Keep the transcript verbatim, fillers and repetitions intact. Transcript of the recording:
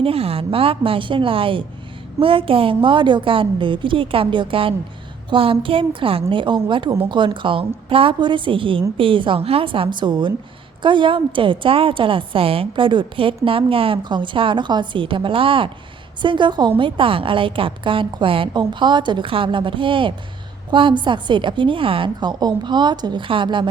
นิหารมากมายเช่นไร เมื่อแกงหม้อเดียวกันหรือพิธีกรรมเดียวกัน ความเข้มขลังในองค์วัตถุมงคลของพระพุทธสิหิงค์ปี สองห้าสามศูนย์ ก็ย่อมเจิดจ้าจรัสแสงประดุจเพชรน้ำงามของชาวนครศรีธรรมราช ซึ่งก็คงไม่ต่างอะไรกับการแขวนองค์พ่อจตุคามรามเทพ ความศักดิ์สิทธิ์อภินิหารขององค์พ่อจตุคามราม